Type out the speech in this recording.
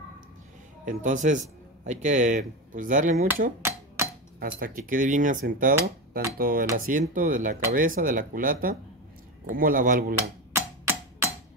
Entonces hay que, pues, darle mucho hasta que quede bien asentado tanto el asiento de la cabeza, de la culata, como la válvula.